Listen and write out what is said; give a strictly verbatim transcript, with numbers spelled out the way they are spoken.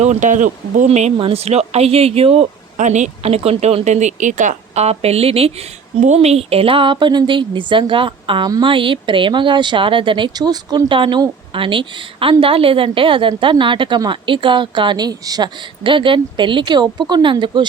ఉంటారు. భూమి మనసులో అయ్యయ్యో అని అనుకుంటూ ఉంటుంది. ఇక ఆ పెళ్ళిని భూమి ఎలా ఆపనుంది? నిజంగా ఆ అమ్మాయి ప్రేమగా శారదని చూసుకుంటాను అని అందా, లేదంటే అదంతా నాటకమా? ఇక కానీ ష గగన్ పెళ్ళికి ఒప్పుకున్నందుకు.